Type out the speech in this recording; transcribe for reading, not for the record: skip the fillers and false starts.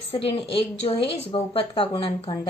ऋण 1 जो है इस बहुपद का गुणनखंड।